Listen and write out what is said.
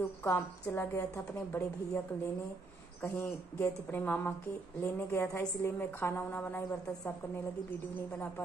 काम चला गया था अपने बड़े भैया को लेने, कहीं गए थे अपने मामा के लेने गया था, इसलिए मैं खाना वाना बनाई, बर्तन साफ करने लगी, वीडियो नहीं बना पाई।